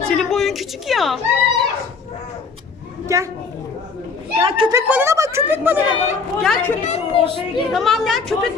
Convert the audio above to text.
Senin boyun küçük ya. Gel. Gel köpek balığına bak, köpek balığına. Gel köpek. Tamam gel köpek.